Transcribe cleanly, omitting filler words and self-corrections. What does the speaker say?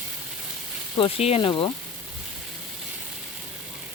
কষিয়ে নেব।